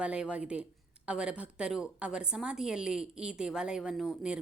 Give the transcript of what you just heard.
ದೇವಾಲಯವಾಗಿದೆ. ಅವರ ಭಕ್ತರು ಅವರ ಸಮಾಧಿಯಲ್ಲಿ ಈ ದೇವಾಲಯವನ್ನು.